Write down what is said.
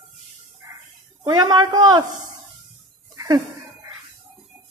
Kuya Marcos!